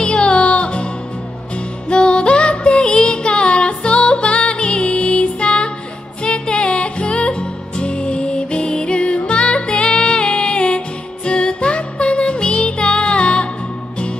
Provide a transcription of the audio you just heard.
よ。どうだっていいからそばにいさせて、唇まで伝った涙。